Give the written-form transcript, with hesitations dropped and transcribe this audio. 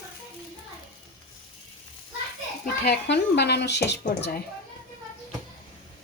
পিঠা এখন বানানোর শেষ পর্যায়ে।